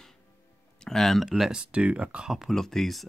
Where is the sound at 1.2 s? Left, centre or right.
Centre.